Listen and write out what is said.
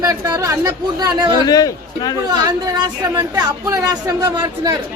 పెడతారు, అన్నపూర్ణ అనేవారు. ఇప్పుడు ఆంధ్ర రాష్ట్రం అంటే అప్పుల రాష్ట్రంగా మార్చినారు.